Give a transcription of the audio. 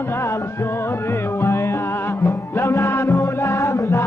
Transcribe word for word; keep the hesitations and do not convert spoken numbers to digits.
شو الرواية لولا لولا.